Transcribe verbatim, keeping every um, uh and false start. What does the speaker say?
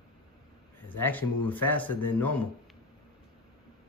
It's actually moving faster than normal.